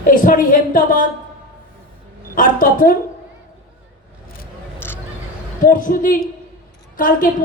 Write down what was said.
এই সরি হেমতাবাদ আর তপন পরশুদিন, কালকে।